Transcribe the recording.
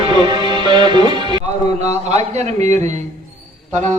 వారు నా ఆజ్ఞను మీరి తన.